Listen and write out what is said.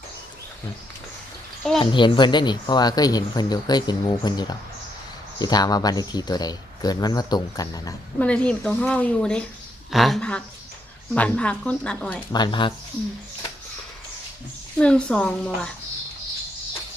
อันเห็นเพิ่นได้นี่ เพราะว่าเคยเห็นเพิ่นอยู่เคยเป็นหมู่เพิ่นอยู่ดอกสิถามว่าบ้านเลขที่ตัวใด เกิดมันมาตรงกันนะ มันเลยที่ตรงห้องอยู่เด้ ฮะ บ้านพักบ้านพักคนตัดอ้อย บ้านพัก 12บ่วะ